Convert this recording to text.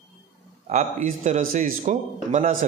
आप इस तरह से इसको बना सकते।